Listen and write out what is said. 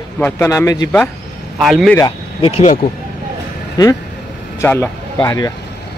ବର୍ତ୍ତମାନ ଆମେ ଯିବା ଆଲମିରା ଦେଖିବାକୁ। ଚାଲ ବାହାରିବା।